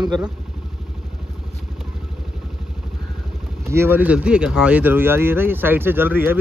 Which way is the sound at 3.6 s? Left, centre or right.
Centre.